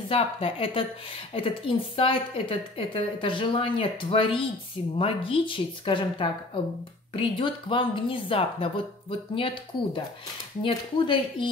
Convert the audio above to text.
Внезапно этот инсайт, это желание творить, магичить, скажем так, придет к вам внезапно, вот ниоткуда, ниоткуда.